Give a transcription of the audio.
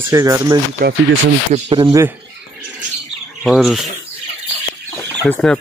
इसके घर में जी काफ़ी किस्म के परिंदे और इसने।